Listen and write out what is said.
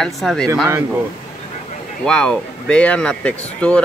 Salsa de mango. Wow, vean la textura.